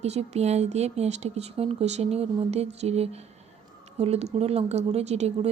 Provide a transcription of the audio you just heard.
কিছু পেঁয়াজ দিয়ে পেঁয়াজটা কিছুক্ষণ কষিয়ে নিয়ে ওর মধ্যে জিরে, হলুদ গুঁড়ো, লঙ্কা গুঁড়ো, জিরে গুঁড়ো।